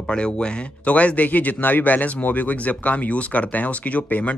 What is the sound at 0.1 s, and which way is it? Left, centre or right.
Speech, left.